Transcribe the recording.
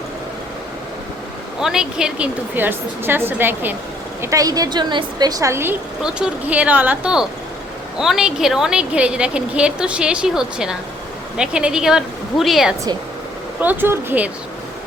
অনেক ঘের কিন্তু ভিউয়ার্স, জাস্ট দেখেন, এটা ঈদের জন্য স্পেশালি প্রচুর ঘেরওয়ালা তো, অনেক ঘের, অনেক ঘের। এই যে দেখেন, ঘের তো শেষই হচ্ছে না। দেখেন এদিকে আবার ঘুরিয়ে আছে, প্রচুর ঘের।